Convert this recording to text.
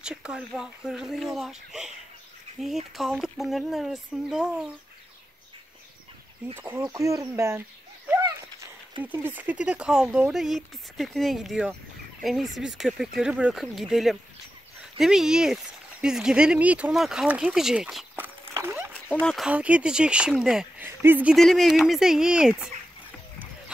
Çık galiba hırlıyorlar. Yiğit, kaldık bunların arasında. Yiğit, korkuyorum ben. Yiğit'in bisikleti de kaldı orada. Yiğit bisikletine gidiyor. En iyisi biz köpekleri bırakıp gidelim. Değil mi Yiğit? Biz gidelim Yiğit, onlar kavga edecek. Onlar kavga edecek şimdi. Biz gidelim evimize Yiğit.